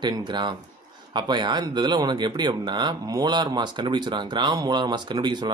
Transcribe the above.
10 gram. அப்போயா இந்த இதில் உனக்கு எப்படி அப்படின்னா மோலார் மாஸ் கண்டுபிடிக்க சொல்கிறாங்க, gram molar mass கண்டுபிடிக்க சொல்கிறாங்க.